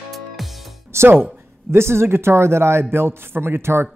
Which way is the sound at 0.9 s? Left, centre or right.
Right.